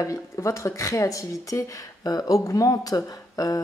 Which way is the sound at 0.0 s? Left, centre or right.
Left.